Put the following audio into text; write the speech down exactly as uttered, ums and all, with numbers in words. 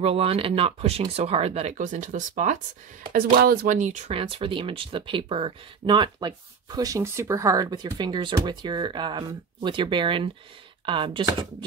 Roll-On and not pushing so hard that it goes into the spots, as well as when you transfer the image to the paper, not like pushing super hard with your fingers or with your um, with your baren, um, just,